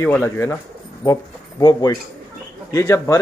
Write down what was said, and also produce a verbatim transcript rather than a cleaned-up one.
ये वाला जो है ना Bob Bob white, ये जब भर।